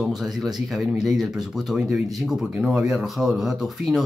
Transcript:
Vamos a decirle así, Javier Milei del presupuesto 2025, porque no había arrojado los datos finos.